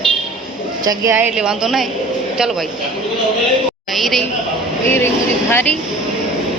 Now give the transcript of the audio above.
જગ્યા એટલે વાંધો નહીં. ચાલો ભાઈ, એ રહી મુંહિંજી થારી.